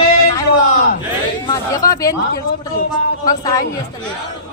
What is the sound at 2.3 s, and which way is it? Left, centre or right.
Speech, left.